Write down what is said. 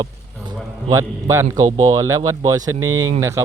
วัดบ้านเก่าบอและวัดบอชะเนงนะครับ